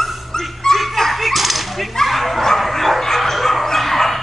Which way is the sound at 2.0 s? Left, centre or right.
Centre.